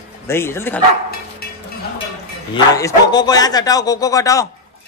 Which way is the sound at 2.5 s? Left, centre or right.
Centre.